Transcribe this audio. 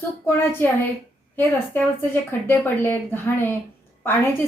चूक कोणाची आहे? हे रस्त्यावरचे जे खड्डे पडले आहेत, घाण आहे, पाण्याची.